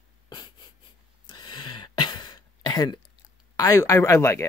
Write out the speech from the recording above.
And I like it.